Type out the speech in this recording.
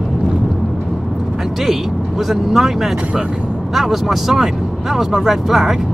And Dee was a nightmare to book. That was my sign. That was my red flag.